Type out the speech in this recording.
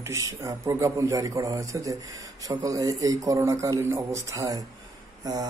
প্রজ্ঞাপন জারি করা হয়েছে যে সকল এই করোনাকালীন অবস্থায়।